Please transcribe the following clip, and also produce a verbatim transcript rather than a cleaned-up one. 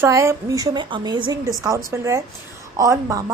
है। मीशो में amazing discounts मिल रहे हैं ऑन मामा।